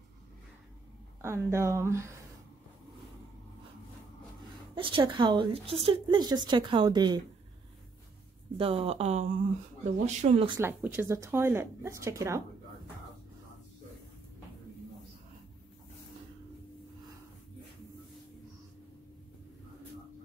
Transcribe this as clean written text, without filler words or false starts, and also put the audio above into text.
And let's just check how the washroom looks like, which is the toilet. Let's check it out.